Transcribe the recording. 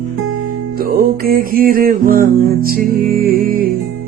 তোকে ঘিরে বাঁচি।